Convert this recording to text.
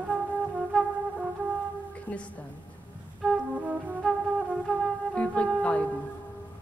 Knisternd. Übrig bleiben.